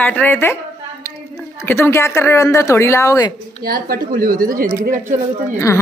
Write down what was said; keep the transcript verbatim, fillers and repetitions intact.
काट रहे थे कि तुम क्या कर रहे हो, अंदर थोड़ी लाओगे। यार पट खुली होती तो जैसे कितने अच्छे लगते हैं।